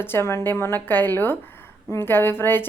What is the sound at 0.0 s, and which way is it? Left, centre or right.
A woman's voice, left.